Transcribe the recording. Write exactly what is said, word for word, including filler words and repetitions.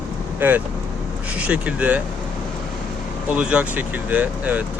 Evet, şu şekilde olacak şekilde, evet.